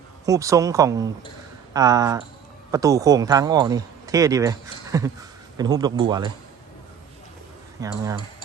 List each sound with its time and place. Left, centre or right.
0.3 s speech: centre
7.8 s speech: centre